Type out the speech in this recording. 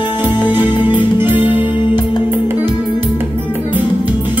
(no speech)